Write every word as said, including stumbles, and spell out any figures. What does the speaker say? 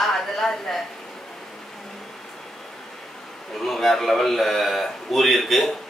அதெல்லாம் இல்ல. இன்னும் வேறு லெவலில் ஊறி இருக்கு.